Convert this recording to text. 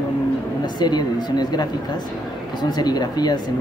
Una serie de ediciones gráficas que son serigrafías en